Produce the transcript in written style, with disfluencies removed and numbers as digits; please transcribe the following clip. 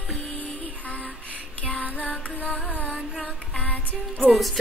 Oh, it's